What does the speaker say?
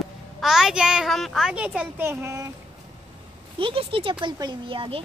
आ जाए, हम आगे चलते हैं। ये किसकी चप्पल पड़ी हुई है आगे?